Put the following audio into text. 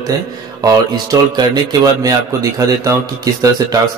हैं। और इंस्टॉल करने के बाद मैं आपको दिखा देता हूं कि किस तरह से टास्क।